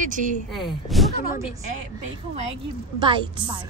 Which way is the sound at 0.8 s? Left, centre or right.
Centre.